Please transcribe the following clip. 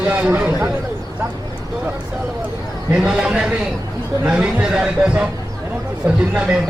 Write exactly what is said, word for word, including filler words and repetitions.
కూడా ఉంటుంది. మిమ్మల్ని అందరినీ నవ్వించే దానికోసం ఒక చిన్న మేము.